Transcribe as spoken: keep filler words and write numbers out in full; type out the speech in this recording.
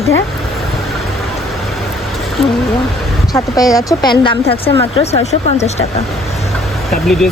সাথে পেয়ে যাচ্ছ প্যান্ট, দাম থাকছে মাত্র ছয়শো পঞ্চাশ টাকা। কাবলি।